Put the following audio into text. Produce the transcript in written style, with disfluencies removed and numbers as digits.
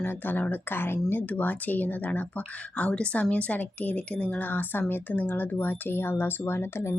തആലയോട് കരഞ്ഞ് ദുആ ചെയ്യുന്നതാണ്. അപ്പോൾ ആ ഒരു സമയം സെലക്ട് ചെയ്തിട്ട് നിങ്ങൾ ആ സമയത്ത് നിങ്ങൾ ദുആ ചെയ്യുക. അള്ളാഹു സുബ്ഹാനഹു വ തആല.